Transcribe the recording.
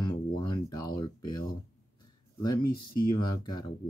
A $1 bill. Let me see if I've got a